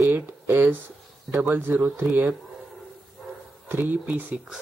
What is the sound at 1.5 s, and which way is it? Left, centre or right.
Speech, right.